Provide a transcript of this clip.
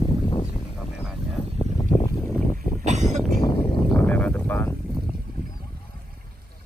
Sini kameranya, kamera depan.